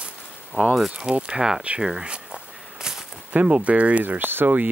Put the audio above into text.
All this whole patch here. Thimbleberries are so